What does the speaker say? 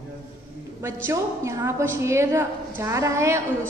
बच्चों, यहाँ पर शेर जा रहा है और।